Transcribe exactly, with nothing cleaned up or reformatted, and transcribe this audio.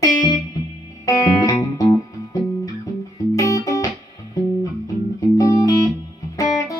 (no speech)